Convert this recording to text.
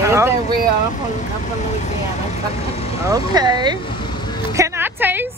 This ain't real. I'm from Louisiana. Okay. Can I taste?